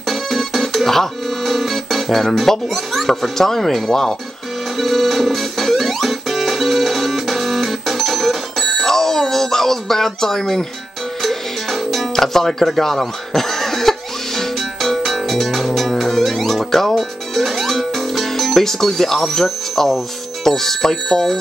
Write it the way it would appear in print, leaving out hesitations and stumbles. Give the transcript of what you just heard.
Aha! And bubble. Perfect timing, wow. Oh, well, that was bad timing. I thought I could have got him. And look out. Basically, the object of those spike balls